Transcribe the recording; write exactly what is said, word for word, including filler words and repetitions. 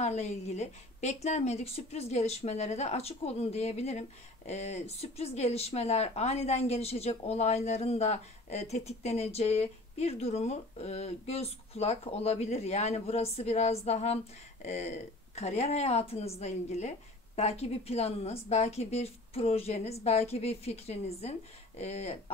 İlgili beklenmedik sürpriz gelişmelere de açık olun diyebilirim. E, sürpriz gelişmeler, aniden gelişecek olayların da e, tetikleneceği bir durumu e, göz kulak olabilir. Yani burası biraz daha e, kariyer hayatınızla ilgili belki bir planınız, belki bir projeniz, belki bir fikrinizin e,